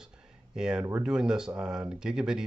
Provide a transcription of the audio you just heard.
And we're doing this on gigabit